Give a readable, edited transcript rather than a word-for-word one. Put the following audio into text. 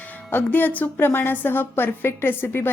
अगदी अचूक प्रमाणासह perfect recipe.